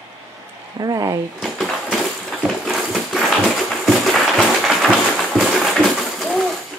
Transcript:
All right.